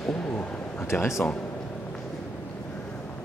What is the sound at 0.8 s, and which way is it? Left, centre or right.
Speech, left.